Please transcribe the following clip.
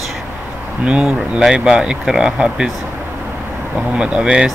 Noor, Laiba, Iqra, Hafiz Muhammad Awais.